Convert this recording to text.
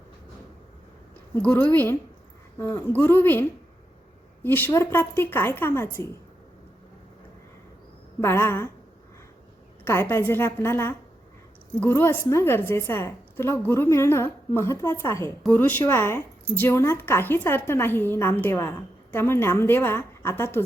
गुरुविन ईश्वर प्राप्ती काय कामाची? बाळा, काय पाहिजे आपणाला? गुरु असणं गरजेचं आहे. तुला गुरु मिळणं महत्वाचं आहे. गुरुशिवाय जीवनात काहीच अर्थ नाही नामदेवा. त्यामुळे नामदेवा, आता तुझं.